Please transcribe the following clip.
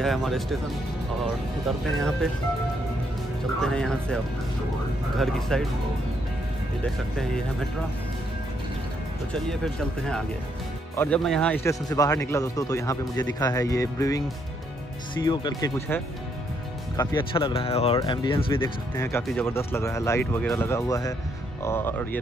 है हमारे स्टेशन और उतरते हैं यहाँ पे, चलते हैं यहाँ से अब घर की साइड। ये देख सकते हैं ये है मेट्रो। तो चलिए फिर चलते हैं आगे। और जब मैं यहाँ स्टेशन से बाहर निकला दोस्तों तो यहाँ पे मुझे दिखा है ये ब्रूइंग CO करके कुछ है, काफ़ी अच्छा लग रहा है और एम्बियंस भी देख सकते हैं काफ़ी ज़बरदस्त लग रहा है, लाइट वगैरह लगा हुआ है। और ये।